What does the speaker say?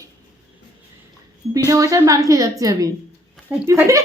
বিনা পয়সায় মার খেয়ে যাচ্ছি আমি।